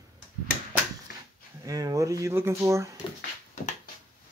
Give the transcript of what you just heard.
And what are you looking for?